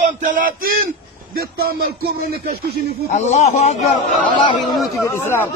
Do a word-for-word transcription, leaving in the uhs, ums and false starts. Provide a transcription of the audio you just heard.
ثلاثين دي الطامة الكبرى اللي كشكشهم يفوتوا. الله أكبر، الله يموت في الإسلام.